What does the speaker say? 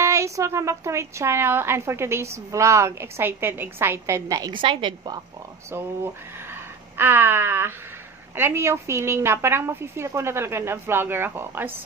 Guys! Welcome back to my channel, and for today's vlog, excited, excited na excited po ako. So, alam niyo yung feeling na parang mafe-feel ko na talaga na vlogger ako. Kasi